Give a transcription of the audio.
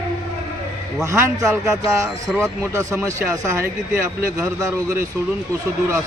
वाहन चालकाचा सर्वात मोठा समस्या असा आहे की ते आपले घरदार वगैरे सोडून कोसोदूर.